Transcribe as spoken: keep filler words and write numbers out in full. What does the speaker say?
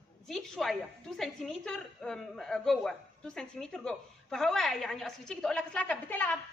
Deep شوية، اتنين سنتيمتر أم، جوه، اتنين سنتيمتر جوه. فهو يعني أصل تيجي تقول لك أصلها كانت بتلعب.